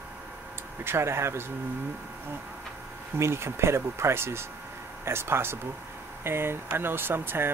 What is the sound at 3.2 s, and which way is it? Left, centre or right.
Speech, right.